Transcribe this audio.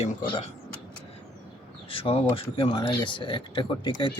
করা। সব অসুখে মারা গেছে, একটাকেও টেকাইতে।